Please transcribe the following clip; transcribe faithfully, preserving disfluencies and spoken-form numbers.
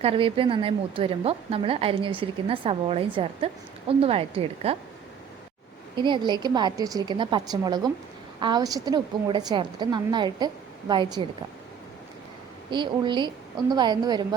കറിവേപ്പില നന്നായി മൂത്ത് വരുമ്പോൾ നമ്മൾ അരിഞ്ഞു വെച്ചിരിക്കുന്ന സവോളയും ചേർത്ത് ഒന്ന് വഴറ്റിയെടുക്കുക. ഇനി അതിലേക്ക് മാറ്റി വെച്ചിരിക്കുന്ന പച്ചമുളകും ആവശ്യത്തിന് ഉപ്പും കൂടെ ചേർത്തിട്ട് നന്നായിട്ട് വഴറ്റിയെടുക്കുക. ഈ ഉള്ളി ഒന്ന് വഴന്ന് വരുമ്പോൾ.